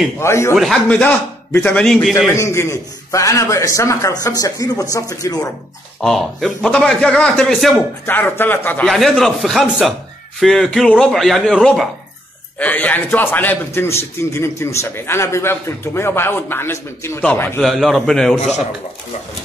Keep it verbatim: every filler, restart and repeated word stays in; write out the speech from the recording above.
أيوة. والحجم ده ب تمانين جنيه. ب تمانين جنيه. فأنا ب- السمكة الخمسة كيلو بتصفي كيلو وربع. آه طبعا يا جماعة انت بيقسموا، تعرف ثلاث أضعاف. يعني اضرب في خمسة في كيلو ربع، يعني الربع. آه، يعني تقف عليها ب مئتين وستين جنيه، مئتين وسبعين. أنا بيبقى ب تلتمية وبعود مع الناس ب مئتين وتمانين. طبعا لا، لا ربنا يرزقك. ما شاء الله. الله.